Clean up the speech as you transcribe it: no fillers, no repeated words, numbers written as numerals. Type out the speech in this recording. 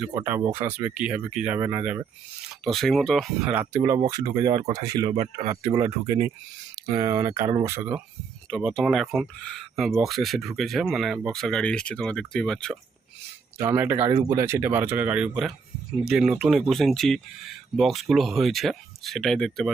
যে কটা বক্স আসবে, কী হবে, কী যাবে না যাবে। তো সেই মতো রাত্রিবেলা বক্স ঢুকে যাওয়ার কথা ছিল, বাট রাত্রিবেলা ঢুকেনি অনেক কারণবশত। তো বর্তমানে এখন বক্স এসে ঢুকেছে, মানে বক্সের গাড়ি এসেছে, তোমরা দেখতেই পাচ্ছ। তো আমি একটা গাড়ির উপরে আছি, এটা 12 চাকা গাড়ির উপরে। যে নতুন 21 ইঞ্চি বক্সগুলো হয়েছে সেটাই দেখতে পাচ্ছ।